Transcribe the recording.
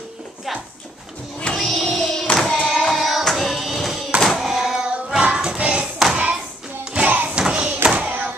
Go. We will rock this test. Yes, we will.